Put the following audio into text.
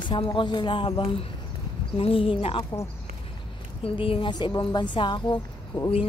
Kasama ko sila habang nanghihina ako. Hindi yung nasa ibang bansa ako. Uuwi.